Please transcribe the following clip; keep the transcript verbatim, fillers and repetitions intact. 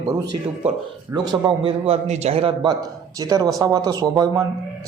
Bharuch seat ઉપર લોકસભા ઉમેદવારની જાહેરાત બાદ ચૈતર વસાવા તો સ્વાભિમાન.